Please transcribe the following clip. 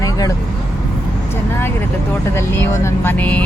ಮನೆಗಳು ಚೆನ್ನಾಗಿರುತ್ತೆ. ತೋಟದಲ್ಲಿ ಒಂದೊಂದು ಮನೆ.